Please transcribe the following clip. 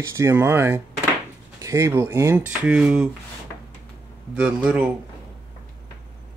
HDMI cable into the little